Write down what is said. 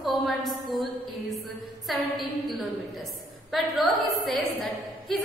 Home and school is 17 kilometers. But Rohit says that his